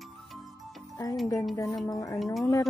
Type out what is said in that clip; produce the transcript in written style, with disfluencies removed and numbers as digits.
Ay, ang ganda ng mga ano. Meron.